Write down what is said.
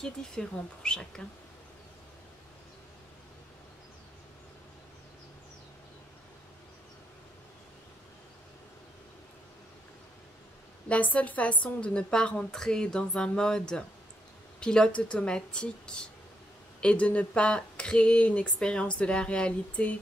Qui est différent pour chacun. La seule façon de ne pas rentrer dans un mode pilote automatique et de ne pas créer une expérience de la réalité.